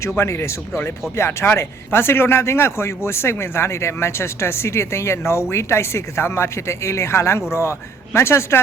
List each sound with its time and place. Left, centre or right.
0.2 s speech: left